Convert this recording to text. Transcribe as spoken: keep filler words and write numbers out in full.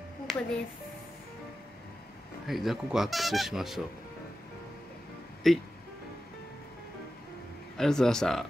ここです。はい、じゃあここ握手しましょう。はい。ありがとうございました。